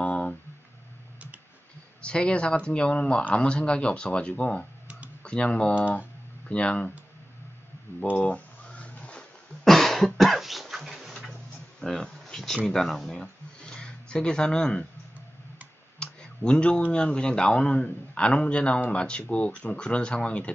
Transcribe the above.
세계사 같은 경우는 뭐 아무 생각이 없어가지고 그냥 뭐 기침이 다 나오네요. 세계사는 운 좋으면 그냥 나오는 아는 문제 나오면 마치고 좀 그런 상황이.